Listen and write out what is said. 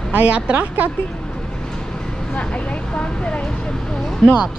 Allá atrás, Katy. No, ahí hay Pamper, ahí shampoo. No,